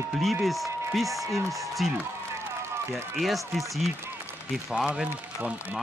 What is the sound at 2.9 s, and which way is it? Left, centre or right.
Speech, centre.